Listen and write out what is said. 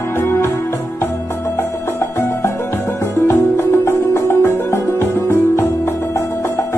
(no speech)